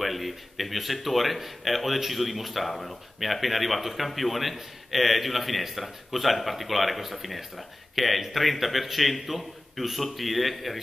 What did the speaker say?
Quelli del mio settore, ho deciso di mostrarvelo. Mi è appena arrivato il campione di una finestra. Cos'ha di particolare questa finestra? Che è il 30% più sottile.